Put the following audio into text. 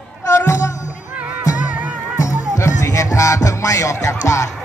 เรารู้ว่า เทิงสิเฮ็ดทาเทิงไม่ออกจากปาก